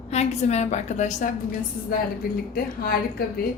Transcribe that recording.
Herkese merhaba arkadaşlar. Bugün sizlerle birlikte harika bir